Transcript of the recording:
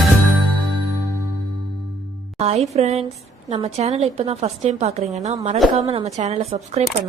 Hi friends, நம்ம சேனலை இப்போ தான் ஃபஸ்ட் டைம் பார்க்குறீங்கன்னா மறக்காமல் நம்ம சேனலை சப்ஸ்கிரைப் பண்ணுங்க.